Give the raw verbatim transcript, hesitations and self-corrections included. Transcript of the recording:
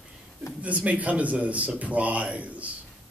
This may come as a surprise.